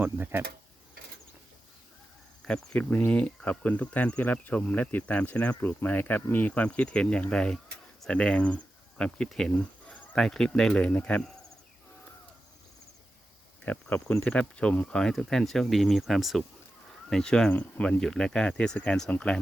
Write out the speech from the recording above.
ดนะครับ ครับคลิปนี้ขอบคุณทุกท่านที่รับชมและติดตามช่องปลูกไม้ครับ มีความคิดเห็นอย่างไร แสดงความคิดเห็นใต้คลิปได้เลยนะครับ ครับขอบคุณที่รับชมขอให้ทุกท่านโชคดีมีความสุข ในช่วงวันหยุดและก็เทศกาลสงกรานต์